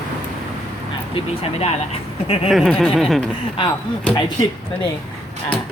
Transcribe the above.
คลิปนี้ใช้ไม่ได้แล้ว อ้าวไขผิดนั่นเอง